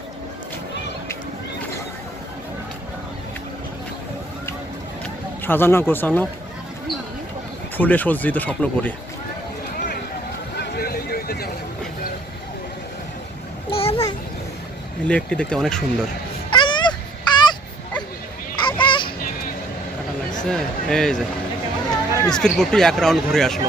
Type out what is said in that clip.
সাজানো গোছানো ফুলে সজ্জিত স্বপ্নপুরী। এই লেকটি দেখতে অনেক সুন্দর। কাটা লাগছে। এই যে স্পিড বোটটি এক রাউন্ড ঘুরে আসলো।